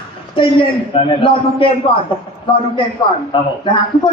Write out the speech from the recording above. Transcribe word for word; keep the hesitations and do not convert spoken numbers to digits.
ใจเย็น ได้เลย รอดูเกมก่อน รอดูเกมก่อน ครับผม นะฮะทุกคน